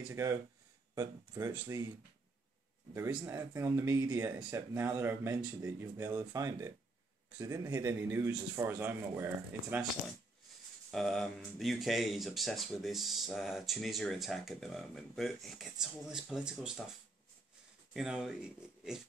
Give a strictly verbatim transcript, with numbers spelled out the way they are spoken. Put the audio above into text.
Ago, but virtually there isn't anything on the media except now that I've mentioned it, you'll be able to find it. Because it didn't hit any news as far as I'm aware internationally. Um, the U K is obsessed with this uh, Tunisia attack at the moment, but it gets all this political stuff. You know, if